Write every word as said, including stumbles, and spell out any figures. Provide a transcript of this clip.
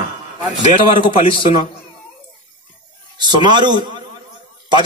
దేట వరకు ఫలిస్తున్నాం? సుమారు.